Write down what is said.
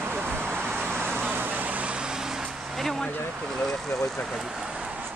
I don't want to. Que me lo voy a hacer golpe allí.